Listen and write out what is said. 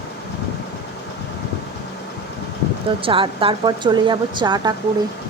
তো চা, তারপর চলে যাব চাটা করে।